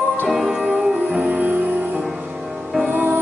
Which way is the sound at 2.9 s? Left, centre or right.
Right.